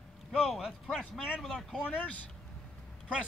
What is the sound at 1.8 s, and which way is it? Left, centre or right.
Speech, left.